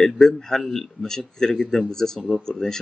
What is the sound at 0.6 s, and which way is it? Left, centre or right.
Speech, centre.